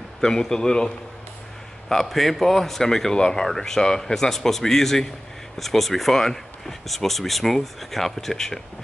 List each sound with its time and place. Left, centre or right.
0.2 s speech: centre
1.9 s speech: centre